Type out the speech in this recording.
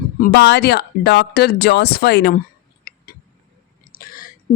ഭാര്യ ഡോക്ടർ ജോസഫൈനും.